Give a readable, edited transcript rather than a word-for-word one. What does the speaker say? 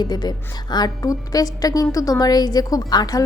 দেবে। আর টুথপেস্টটা কিন্তু তোমার এই যে খুব আঠালো।